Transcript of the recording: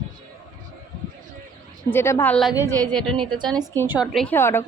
যেটা ভাল লাগে, যে যেটা নিতে চান স্ক্রিনশট রেখে অর্ডার।